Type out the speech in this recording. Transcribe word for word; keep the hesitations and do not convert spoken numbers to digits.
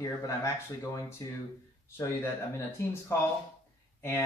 Here, but I'm actually going to show you that I'm in a Teams call. And